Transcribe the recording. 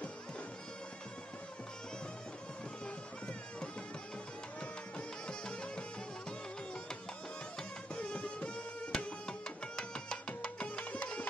(no speech)